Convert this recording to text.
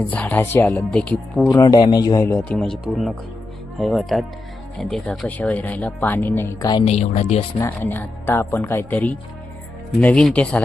झाडाची हालत देखील पूर्ण डॅमेज व्हायला होती, म्हणजे पूर्ण हे होतात. आणि देखा कशा वय राहिला, पाणी नाही काय नाही एवढा दिवस ना. आणि आत्ता आपण काहीतरी नवीन ते.